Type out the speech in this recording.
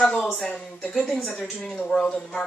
Struggles and the good things that they're doing in the world and the market.